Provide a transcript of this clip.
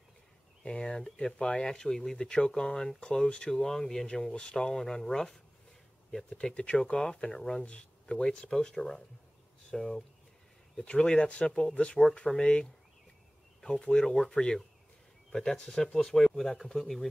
And if I actually leave the choke on closed too long, the engine will stall and run rough. You have to take the choke off and it runs the way it's supposed to run. So it's really that simple. This worked for me. Hopefully it'll work for you. But that's the simplest way without completely